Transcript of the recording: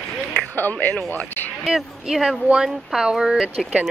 Come and watch. If you have one power that you can